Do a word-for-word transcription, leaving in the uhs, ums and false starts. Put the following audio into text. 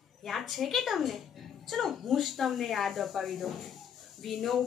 યાદ છે કે તમને? ચલો, હું જ તમને યાદ અપાવી દઉં. વિનો.